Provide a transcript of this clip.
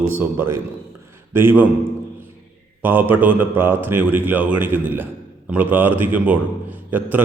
പുസ്തകം പറയുന്നു. ദൈവം പാവപ്പെട്ടവന്റെ പ്രാർത്ഥനയെ ഒരിക്കലും അവഗണിക്കുന്നില്ല. നമ്മൾ പ്രാർത്ഥിക്കുമ്പോൾ എത്ര